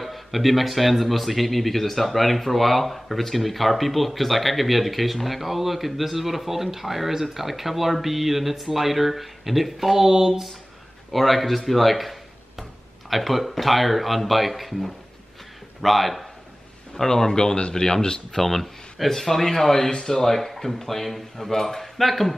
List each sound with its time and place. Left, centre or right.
0.0 s speech: centre
11.1 s speech: centre
16.9 s a man's voice: centre
18.4 s a man's voice: centre